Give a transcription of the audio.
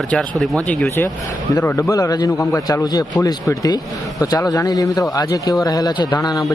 4 સુધી પહોંચી ગયું છે. મિત્રો, ડબલ હરાજીનું કામકાજ ચાલુ છે ફૂલ સ્પીડથી. તો ચાલો જાણી લઈએ મિત્રો, આજે કેવા રહેલા છે ધાણાના.